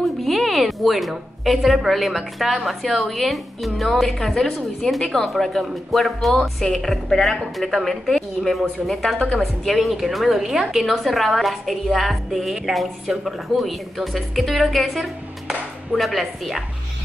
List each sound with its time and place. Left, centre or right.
0.2 s a woman's voice: centre